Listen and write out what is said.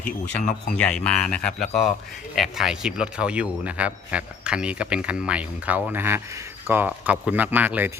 ที่อู่ช่างนบของใหญ่มานะครับ แล้วก็แอบถ่ายคลิปรถเขาอยู่นะครับคันนี้ก็เป็นคันใหม่ของเขานะฮะก็ขอบคุณมากๆเลย